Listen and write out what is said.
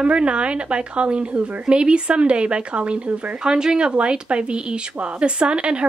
Number 9 by Colleen Hoover. Maybe Someday by Colleen Hoover. Conjuring of Light by V.E. Schwab. The Sun and Her